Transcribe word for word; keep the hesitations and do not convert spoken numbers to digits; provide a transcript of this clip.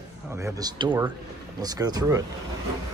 Oh, they have this door. Let's go through it.